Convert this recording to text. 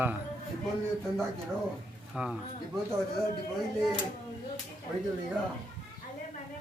ಡಿಪೋಲಿ ತಂದು ಹಾಕಿರು. ಡಿಪೋ ತಗೋತಿದ, ಡಿಪೋಲಿ ಹೋಯ್ತೀವಿ ಈಗ.